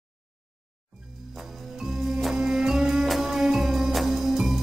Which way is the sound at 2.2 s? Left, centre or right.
Centre.